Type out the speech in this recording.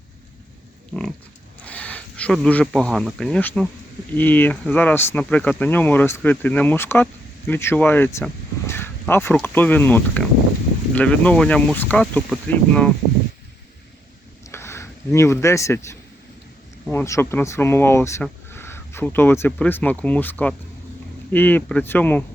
От. Що дуже погано, звісно. І зараз, наприклад, на ньому розкритий не мускат відчувається, а фруктові нотки. Для відновлення мускату потрібно днів 10, от, щоб трансформувався фруктовий цей присмак в мускат. І при цьому